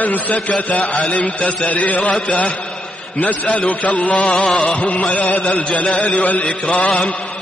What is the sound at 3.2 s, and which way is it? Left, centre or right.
Mantra, left.